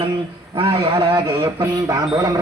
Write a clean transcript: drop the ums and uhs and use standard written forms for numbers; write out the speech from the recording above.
ఆయాలాగేయుక్తం తాంబూలం.